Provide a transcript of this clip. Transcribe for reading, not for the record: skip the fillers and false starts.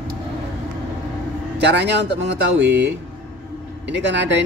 Caranya untuk mengetahui, ini kan ada.